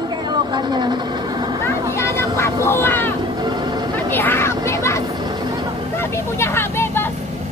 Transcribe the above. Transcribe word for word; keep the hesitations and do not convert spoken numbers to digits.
Keelokannya. Kami anak Papua. Kami hak bebas. Kami punya hak bebas.